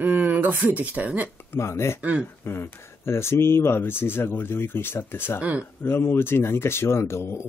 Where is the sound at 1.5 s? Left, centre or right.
Left.